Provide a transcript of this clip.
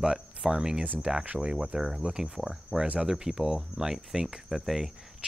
But farming isn't actually what they're looking for. Whereas other people might think that they